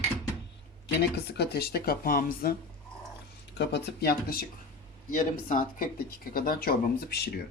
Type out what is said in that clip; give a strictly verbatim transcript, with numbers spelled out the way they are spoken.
Gene kısık ateşte kapağımızı kapatıp yaklaşık yarım saat kırk dakika kadar çorbamızı pişiriyoruz.